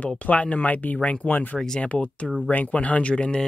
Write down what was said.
Platinum might be rank 1, for example, through rank 100, and then